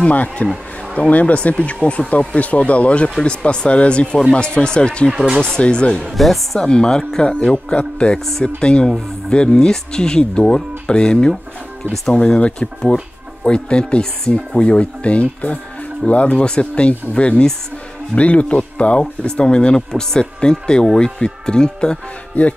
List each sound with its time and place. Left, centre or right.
0.0 s speech: left
5.1 s speech: right
5.4 s speech: left
6.1 s speech: centre
6.6 s speech: centre
7.7 s speech: left
22.3 s speech: left